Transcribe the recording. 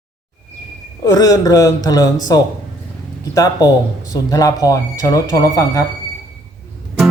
รื่นเริงเถลิงศก กีตาร์โปร่งสุนทราภรณ์เชิญรับชมรับฟังครับ